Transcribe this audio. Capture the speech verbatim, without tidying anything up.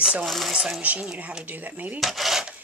Sew on my sewing machine, you know how to do that maybe.